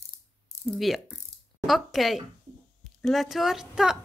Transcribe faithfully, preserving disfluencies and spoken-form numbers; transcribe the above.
Via. Ok, la torta.